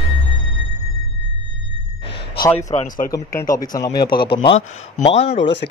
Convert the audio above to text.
Hi friends, welcome to topics. நம்ம பார்க்க போறோம்னா மாநாடோட.